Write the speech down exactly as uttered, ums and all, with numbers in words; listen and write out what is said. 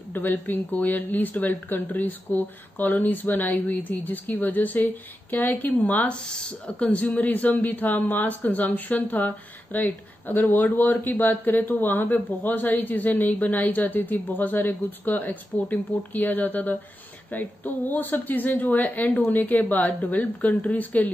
Developing को या least developed countries को कॉलोनीज बनाई हुई थी, जिसकी वजह से क्या है कि मास कंज्यूमरिज्म भी था, मास कंजम्पशन था, राइट। अगर वर्ल्ड वॉर की बात करें तो वहां पे बहुत सारी चीजें नहीं बनाई जाती थी, बहुत सारे गुड्स का एक्सपोर्ट इंपोर्ट किया जाता था, राइट। तो वो सब चीजें जो है एंड होने के बाद डेवलप्ड कंट्रीज के लिए।